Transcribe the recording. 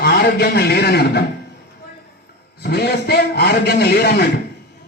ఆరోగ్యంగా లేరని అర్థం. స్మెల్ వస్తే ఆరోగ్యంగా లేరన్నట్టు.